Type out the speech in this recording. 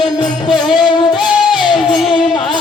नित्य होऊ दे.